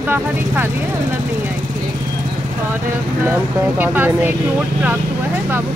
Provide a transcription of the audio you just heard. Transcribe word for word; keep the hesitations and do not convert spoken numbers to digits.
बाहर ही खा रही है, अंदर नहीं आई थी। और इनके पास से एक नोट प्राप्त हुआ है बाबू।